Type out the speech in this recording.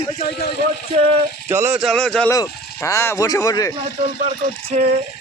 চলো চলো চলো, হ্যাঁ বসে বসে তোলপাড় করছে।